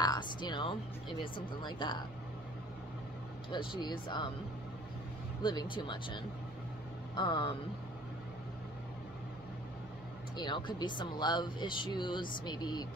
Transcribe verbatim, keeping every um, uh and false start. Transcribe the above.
You know, maybe it's something like that that she's um, living too much in. Um, you know, could be some love issues, maybe.